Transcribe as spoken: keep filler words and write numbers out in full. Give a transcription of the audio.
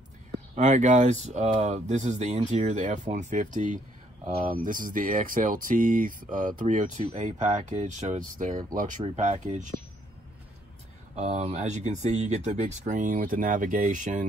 All right, guys, uh, this is the interior of the F one fifty. Um, this is the X L T uh, three oh two A package, so it's their luxury package. Um, as you can see, you get the big screen with the navigation.